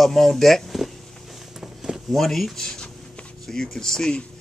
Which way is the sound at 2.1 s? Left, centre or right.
Centre.